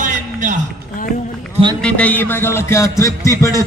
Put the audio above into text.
കണ്ണിന്റെ ഇമകൾക്ക് തൃപ്തിപ്പെടുത്തി.